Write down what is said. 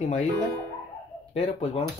Isla, pero pues vamos.